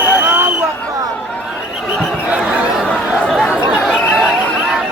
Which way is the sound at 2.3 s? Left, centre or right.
Centre.